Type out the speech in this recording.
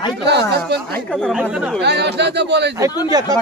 ऐका जरा माझं. काय असलं तर बोलायचं. ऐकून घ्या.